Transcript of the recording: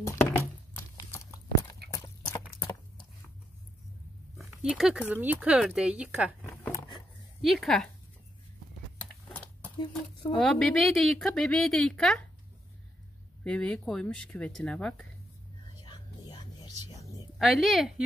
Yıka kızım, yıka ördeği, yıka. Yıka. O bebeği de yıka, bebeği de yıka. Bebeği koymuş küvetine bak. Yandı, yandı, her şey yandı. Ali.